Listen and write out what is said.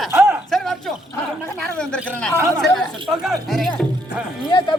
சரி வரட்டும். மகன் நாரதர் வந்திருக்கிறேன். சரி வர சொல்லு. உட்கார். நீயே.